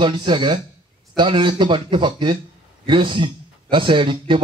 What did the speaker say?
Muthoni Chege, Stanley Kimani Kibaki, Grace Gaceri.